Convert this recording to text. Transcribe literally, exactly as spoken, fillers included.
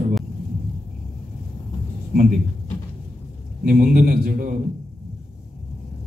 మంది నీ ముందున్నారు చూడు ಅವರು.